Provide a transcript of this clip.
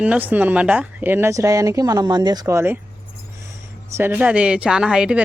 ఎండ వస్తుందన్నమాట. ఎండ వచ్చేటానికి మనం మందు వేసుకోవాలి. సో ఏంటంటే అది చాలా హైట్.